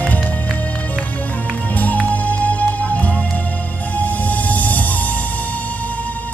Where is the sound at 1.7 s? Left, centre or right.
Left.